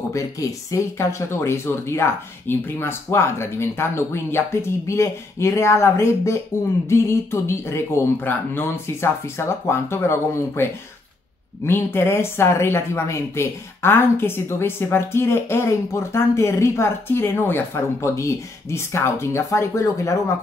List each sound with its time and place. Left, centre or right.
0.1 s a woman's voice: left